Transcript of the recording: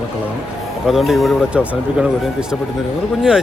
ഉള്ളതാണ്. അപ്പോൾ അതുകൊണ്ട് ഈ വീഡിയോ ഇവിടെ വെച്ച് അവസാനിപ്പിക്കുകയാണ്. വീഡിയോ നിങ്ങൾക്ക് ഇഷ്ടപ്പെട്ടു കുഞ്ഞു.